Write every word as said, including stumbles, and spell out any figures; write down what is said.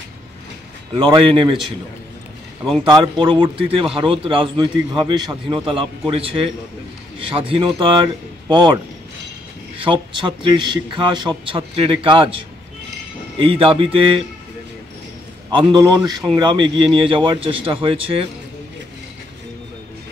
লড়াইয়ে নেমেছিল এবং তার পরবর্তীতে ভারত রাজনৈতিকভাবে স্বাধীনতা লাভ করেছে। স্বাধীনতার পর সব ছাত্রের শিক্ষা, সব ছাত্রের কাজ, এই দাবিতে আন্দোলন সংগ্রাম এগিয়ে নিয়ে যাওয়ার চেষ্টা হয়েছে।